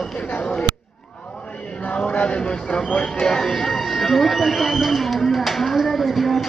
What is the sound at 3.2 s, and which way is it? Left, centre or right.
Speech, centre.